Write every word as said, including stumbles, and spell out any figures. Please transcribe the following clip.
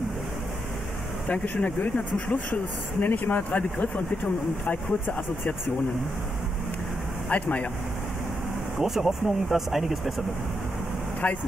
Dankeschön, Herr Güldner. Zum Schluss nenne ich immer drei Begriffe und bitte um, um drei kurze Assoziationen. Altmaier. Große Hoffnung, dass einiges besser wird. Tyson.